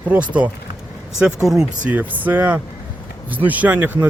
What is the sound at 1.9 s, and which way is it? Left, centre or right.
Speech, right.